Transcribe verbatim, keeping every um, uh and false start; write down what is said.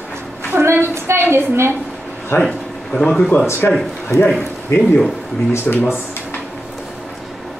こんなに近いんですね。はい、丘珠空港は近い、早い、便利を売りにしております。